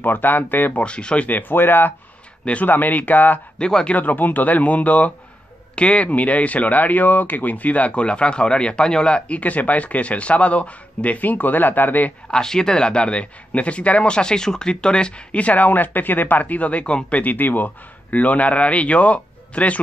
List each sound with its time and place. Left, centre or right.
0.0 s speech: left
0.7 s speech: left
1.3 s speech: left
2.4 s speech: left
3.5 s speech: centre
3.9 s speech: left; by 9.4 s centre
9.4 s speech: left
12.3 s speech: centre
17.2 s speech: left